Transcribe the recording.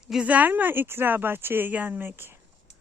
Güzel mi İkra bahçeye gelmek?